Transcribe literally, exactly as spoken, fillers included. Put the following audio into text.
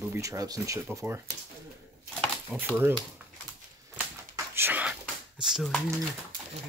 Booby traps and shit before. Oh, for real. Sean, it's still here.